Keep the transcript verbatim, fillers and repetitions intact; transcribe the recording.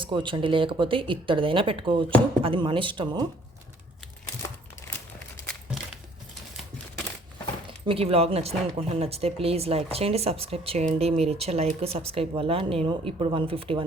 చేసుకోవచ్చండి, లేకపోతే ఇత్తడిదైనా పెట్టుకోవచ్చు, అది మన ఇష్టము. మీకు ఈ వ్లాగ్ నచ్చింది అనుకుంటున్నాను. నచ్చితే ప్లీజ్ లైక్ చేయండి, సబ్స్క్రైబ్ చేయండి. మీరు ఇచ్చే లైక్ సబ్స్క్రైబ్ వల్ల నేను ఇప్పుడు one fifty one.